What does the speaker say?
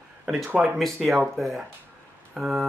And it's quite misty out there.